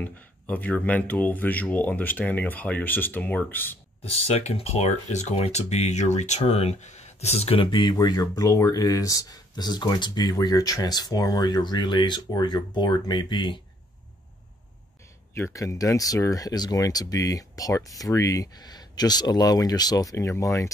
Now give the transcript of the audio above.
Of your mental visual understanding of how your system works. The second part is going to be your return. This is going to be where your blower is. This is going to be where your transformer, your relays, or your board may be. Your condenser is going to be part three, just allowing yourself in your mind.